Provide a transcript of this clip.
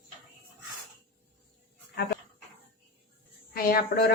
અહીં આપણો.